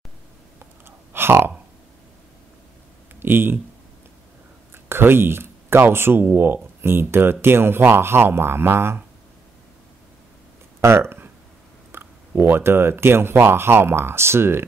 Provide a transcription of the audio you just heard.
号。一，可以告诉我你的电话号码吗？二，我的电话号码是。